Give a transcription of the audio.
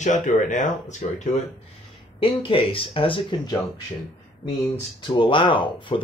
Shot do it right now. Let's go right to it. In case, as a conjunction, means to allow for the